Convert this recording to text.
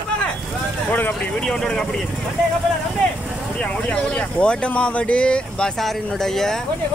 போடுங்க அப்படியே வீடியோ ஒன்று அப்படியே. ஓட்டமாவடி பசாரினுடைய.